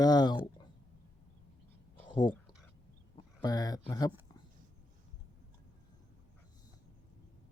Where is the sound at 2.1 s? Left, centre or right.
Centre.